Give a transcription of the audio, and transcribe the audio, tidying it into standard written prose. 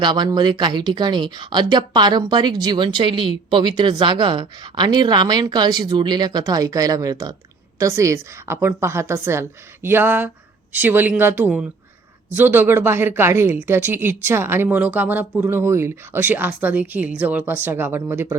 गावांमध्ये काही ठिकाणी अद्याप पारंपरिक जीवनशैली, पवित्र जागा आणि रामायण काळाशी जोडलेल्या कथा ऐकायला मिळतात. तसेच आपण पाहत असाल, या शिवलिंगातून जो दगड बाहेर काढेल त्याची इच्छा आणि मनोकामना पूर्ण होईल अशी आस्था देखील जवळपासच्या गावांमध्ये.